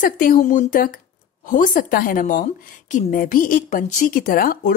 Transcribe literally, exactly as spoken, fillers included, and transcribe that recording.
सकते हो मून तक। हो सकता है ना मॉम कि मैं भी एक पंछी की तरह उड़।